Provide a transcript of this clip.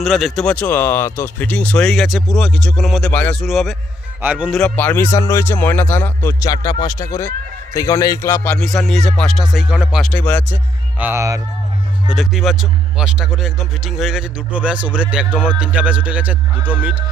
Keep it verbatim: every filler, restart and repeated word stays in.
বন্ধুরা দেখতে পাচ্ছ, তো ফিটিংস হয়েই গেছে পুরো, কিছুক্ষণের মধ্যে বাজা শুরু হবে। আর বন্ধুরা পারমিশন রয়েছে ময়না থানা, তো চারটা পাঁচটা করে, সেই কারণে এই ক্লাব পারমিশন নিয়েছে পাঁচটা, সেই কারণে পাঁচটাই বাজাচ্ছে। আর তো দেখতেই পাচ্ছ পাঁচটা করে একদম ফিটিং হয়ে গেছে, দুটো ব্যাস উপরে এক নম্বর তিনটা ব্যাস উঠে গেছে, দুটো মিট।